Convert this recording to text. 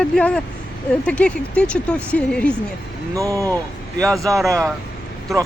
Для таких, як ти, чи то всі різні? Ну, я зараз.